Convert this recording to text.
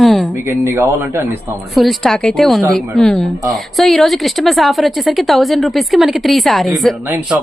మీకు ఎన్ని కావాలంటే అన్ని ఇస్తామండి. ఫుల్ స్టాక్ అయితే ఉంది. Full stock madam. So ఈ రోజు క్రిస్మస్ ఆఫర్ వచ్చేసరికి 1000 రూపీస్ కి మనకి three saris. Nine shop.